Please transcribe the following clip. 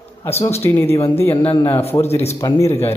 அசோக் ஸ்ரீநிதி வந்து என்னென்ன ஃபோர்ஜரிஸ் பண்ணியிருக்காரு.